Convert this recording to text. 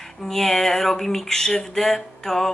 Nie robi mi krzywdy, to